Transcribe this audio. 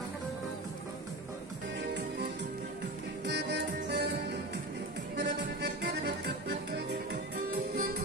(no speech)